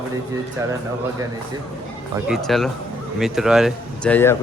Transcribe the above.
આપણી જે 9:30 વાગ્યાની છે. બાકી ચાલો મિત્રો, હારે જઈએ આપણે.